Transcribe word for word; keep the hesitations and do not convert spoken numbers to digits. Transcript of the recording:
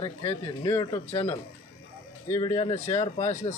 ખેતી new YouTube channel. એ વિડીયોને share, pass ને.